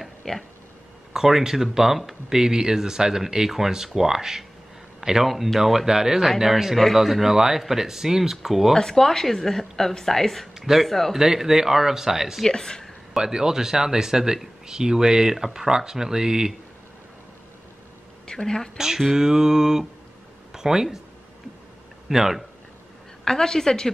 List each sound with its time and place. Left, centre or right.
0.2 s speech: centre
1.1 s speech: centre
8.7 s a woman's voice: centre
10.6 s speech: centre
11.1 s speech: centre
12.4 s speech: left
13.2 s speech: right
18.2 s a woman's voice: left
18.8 s speech: centre
22.1 s speech: centre
23.2 s a woman's voice: centre